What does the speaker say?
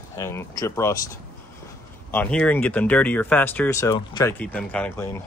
and drip rust on here and get them dirtier faster, so try to keep them kind of clean.